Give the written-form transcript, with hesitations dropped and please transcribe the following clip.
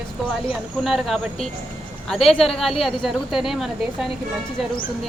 చేసుకోవాలి అనుకున్నారు కాబట్టి అదే జరగాలి, అది జరిగితేనే మన దేశానికి మంచి జరుగుతుంది.